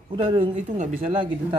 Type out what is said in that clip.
Udah itu nggak bisa lagi.